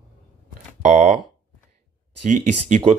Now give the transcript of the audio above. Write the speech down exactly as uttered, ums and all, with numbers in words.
Or t is equal